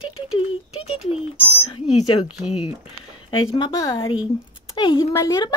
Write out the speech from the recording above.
Tweet, tweet, tweet, tweet, tweet. You're so cute. That's my buddy. Hey, my little